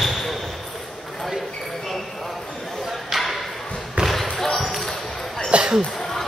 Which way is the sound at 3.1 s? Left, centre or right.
Centre.